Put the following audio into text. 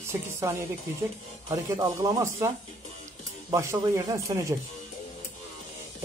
8 saniye bekleyecek. Hareket algılamazsa başladığı yerden sönecek.